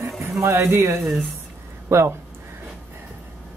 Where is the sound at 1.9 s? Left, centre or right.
Right.